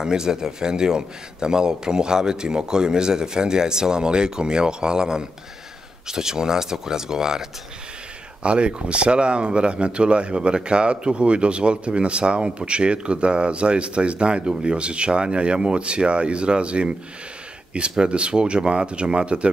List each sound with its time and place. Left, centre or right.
0.0 s speech: centre
8.4 s speech: right